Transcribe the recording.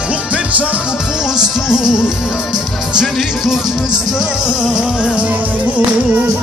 U pečaku pustu, gdje nikog ne znamo.